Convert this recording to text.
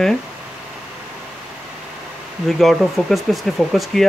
जो कि auto focus पे इसने फोकस किया।